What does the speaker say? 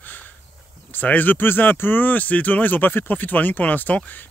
Ça risque de peser un peu, c'est étonnant, ils n'ont pas fait de profit warning pour l'instant.